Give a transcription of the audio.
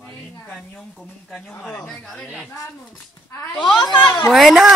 Un cañón como un cañón Marañón. Venga, venga. Vamos. ¡Toma! Buena.